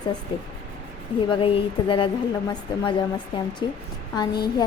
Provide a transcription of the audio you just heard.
असते. हे बघा, हे इथं जरा झालं मस्त मजा मस्ती आमची. आणि ह्या.